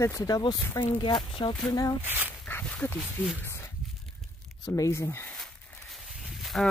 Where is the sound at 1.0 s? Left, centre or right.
Left.